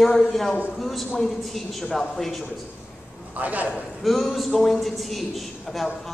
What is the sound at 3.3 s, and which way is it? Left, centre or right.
Speech, right.